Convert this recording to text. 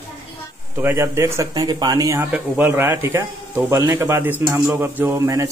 तो गाइस आप देख सकते हैं कि पानी यहाँ पे उबल रहा है, ठीक है। तो उबलने के बाद इसमें हम लोग अब जो मैंने